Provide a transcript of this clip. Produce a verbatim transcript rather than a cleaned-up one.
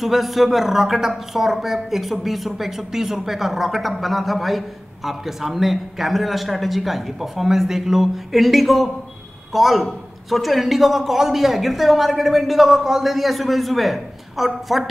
सुबह सुबह rocket up सौ रुपए, एक सौ बीस रुपए, एक सौ तीस रुपए का रॉकेट अप बना था भाई आपके सामने। कैमरेला स्ट्रेटेजी का ये परफॉर्मेंस देख लो। इंडिगो कॉल, सोचो इंडिगो का कॉल दिया है, गिरते हुए मार्केट में इंडिगो का कॉल दे दिया है सुबह सुबह, और।